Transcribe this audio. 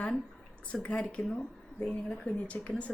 ഞാൻ സുഖമായിരിക്കുന്നു. ദേ ഞങ്ങളെ കുഞ്ഞിച്ചക്കന്.